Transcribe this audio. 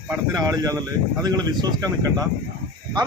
പടത്തിന് ആളില്ല എന്നുള്ളത്. അത് നിങ്ങൾ വിശ്വസിക്കാൻ നിൽക്കണ്ട.